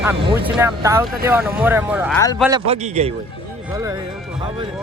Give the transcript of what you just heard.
આ મૂછને આમ તાવ તો દેવાનો મોરે મોરો, હાલ ભલે ભગી ગઈ હોય. ભલે.